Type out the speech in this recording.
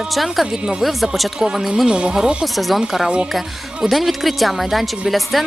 Шевченка відновив започаткований минулого року сезон караоке. У день відкриття майданчик біля сцени.